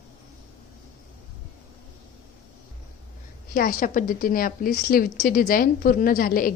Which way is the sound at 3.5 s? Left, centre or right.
Left.